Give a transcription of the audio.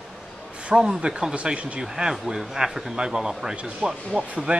From the conversations you have with African mobile operators, what for them